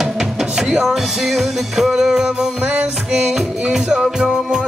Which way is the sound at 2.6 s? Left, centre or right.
Right.